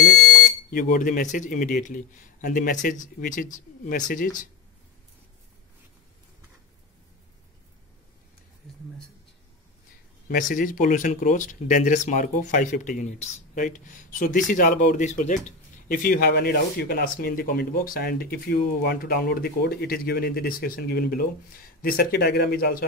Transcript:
Limit, you got the message immediately, and the message, which is message is pollution crossed, dangerous mark of 550 units, right? So this is all about this project. If you have any doubt, you can ask me in the comment box, and if you want to download the code, it is given in the description given below. The circuit diagram is also